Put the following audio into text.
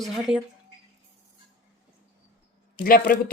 Галет. Для приготування.